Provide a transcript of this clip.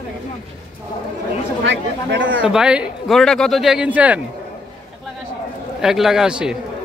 তো ভাই গরুটা কত দিয়ে কিনছেন? 1,80,000।